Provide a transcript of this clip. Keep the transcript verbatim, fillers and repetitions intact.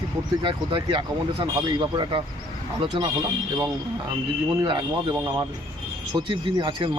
পড়তে যায়, কোথায় কি অ্যাকোমোডেশন হবে, এই ব্যাপারে একটা আলোচনা হলাম এবং দিদিমণিও একমত এবং আমার সচিব যিনি আছেন।